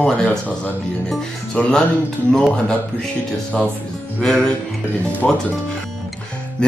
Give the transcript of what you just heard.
One else has that DNA. So learning to know and appreciate yourself is very important.